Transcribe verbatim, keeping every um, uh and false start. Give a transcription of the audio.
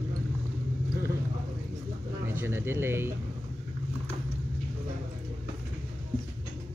Medyo na delay.